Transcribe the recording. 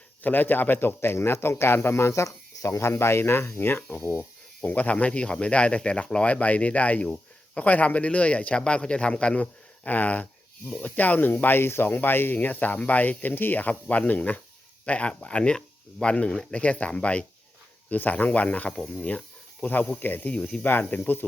ก็แล้วจะเอาไปตกแต่งนะ ต้องการประมาณสัก 2,000 ใบนะอย่างเงี้ยโอ้โหผมก็ทำให้พี่เขาไม่ได้แต่หลักร้อยใบนี่ได้อยู่ก็ค่อยทำไปเรื่อยๆอ่ะชาวบ้านเขาจะทำกัน เจ้าหนึ่งใบสองใบอย่างเงี้ยสามใบเต็มที่อะครับ วันหนึ่งนะได้อ่ะอันเนี้ยวันหนึ่งเนี่ยได้แค่สามใบ คือสารทั้งวันนะครับผมอย่างเงี้ยผู้เฒ่าผู้แก่ที่อยู่ที่บ้านเป็นผู้สูง